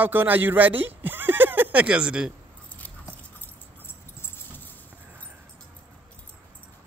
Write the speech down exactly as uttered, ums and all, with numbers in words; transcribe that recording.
កូន Are you ready? Cassidy.